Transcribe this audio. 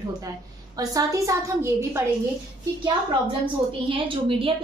होता है। और साथ ही साथ हम ये भी पढ़ेंगे कि क्या प्रॉब्लम्स होती हैं जो मीडिया।